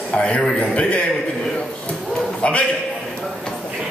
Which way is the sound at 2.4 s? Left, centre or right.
Left.